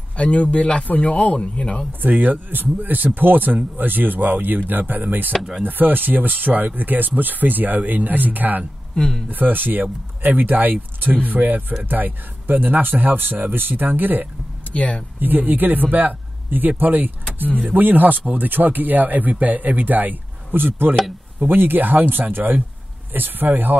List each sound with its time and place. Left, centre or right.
0.2 s speech: left
0.8 s speech: left
2.0 s speech: right
9.0 s speech: left
9.3 s speech: right
14.7 s speech: left
15.1 s speech: right
20.8 s speech: right